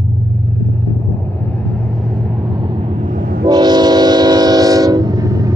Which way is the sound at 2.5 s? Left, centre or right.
Centre.